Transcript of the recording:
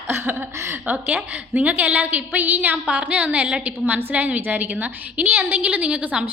Okay, നിങ്ങൾക്ക് എല്ലാവർക്കും ഇപ്പോൾ ഈ ഞാൻ പറഞ്ഞു തന്ന എല്ലാ ടിപ്പും മനസ്സിലായെന്ന് വിചാരിക്കുന്നു. ഇനി എന്തെങ്കിലും നിങ്ങൾക്ക് സംശയം